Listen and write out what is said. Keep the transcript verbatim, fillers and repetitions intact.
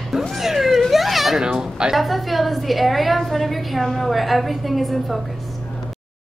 I don't know. I Depth of field is the area in front of your camera where everything is in focus.